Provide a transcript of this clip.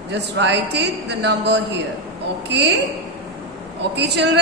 Just write it, the number here. Okay? Okay, children.